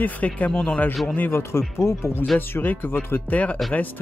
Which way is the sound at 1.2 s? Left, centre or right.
Left.